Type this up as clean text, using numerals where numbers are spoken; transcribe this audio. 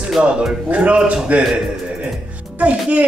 가 넓고. 그렇죠. 네네네네. 그러니까 이게.